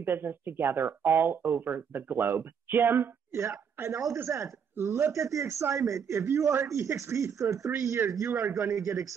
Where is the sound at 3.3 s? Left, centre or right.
Right.